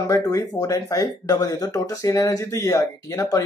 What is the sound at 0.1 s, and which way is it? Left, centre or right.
Speech, left.